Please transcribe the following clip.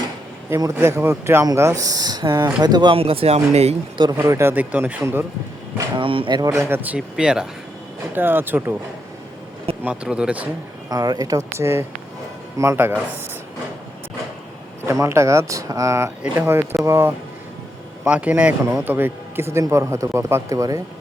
এই মুহূর্তে দেখাবো একটি আম গাছ। হয়তো বা আম গাছে আম নেই, তারপরও এটা দেখতে অনেক সুন্দর। এরপর দেখাচ্ছি পেয়ারা, এটা ছোট মাত্র ধরেছে। আর এটা হচ্ছে মালটা গাছ, এটা মালটা গাছ। এটা হয়তো বা পাকে না এখনো, তবে কিছুদিন পর হয়তো বা পাকতে পারে।